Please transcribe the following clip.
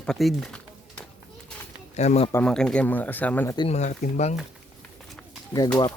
Kapatid. Ayan, mga pamangkin kayo, mga kasama natin, mga katimbang. Gagawa.